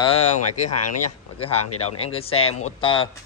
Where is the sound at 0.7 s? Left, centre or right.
Left.